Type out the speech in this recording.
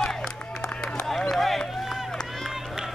All right.